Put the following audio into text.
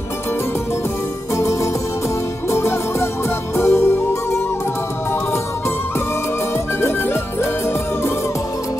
(no speech)